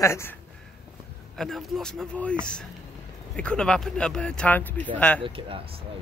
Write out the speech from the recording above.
And I've lost my voice. It couldn't have happened at a better time, to be fair. Look at that slide.